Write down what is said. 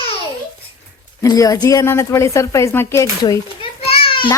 લ્યો, જીયાના વળી સરપ્રાઈઝમાં કેક જોઈ.